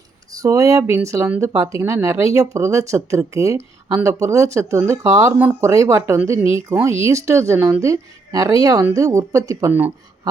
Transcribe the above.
Soya பீன்ஸில் வந்து பார்த்திங்கன்னா நிறைய புரதச்சத்து இருக்குது. அந்த புரதச்சத்து வந்து ஹார்மோன் குறைபாட்டை வந்து நீக்கும். ஈஸ்ட்ரோஜனை வந்து நிறையா வந்து உற்பத்தி பண்ணும்.